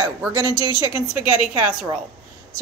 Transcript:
We're going to do chicken spaghetti casserole.